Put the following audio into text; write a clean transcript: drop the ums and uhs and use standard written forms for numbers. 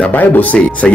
Na Bible se, sɛ.